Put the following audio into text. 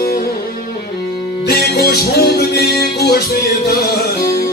Dikush humb, dikush fiton.